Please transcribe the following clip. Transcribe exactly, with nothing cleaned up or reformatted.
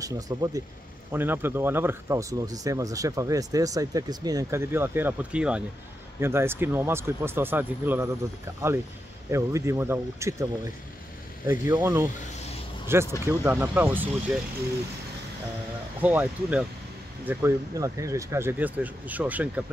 Na slobodi. On je napredovao na vrh pravosudnog sistema za šefa V S T S-a i tek je smijenjen kad je bila afera potkivanje. I onda je skinuo masku i postao savjetnik Milorada Dodika. Ali, evo, vidimo da u čitavom regionu žestok je udar na pravosuđe i e, ovaj tunel za koji Milan Knežević kaže mjesto je Shawshanka.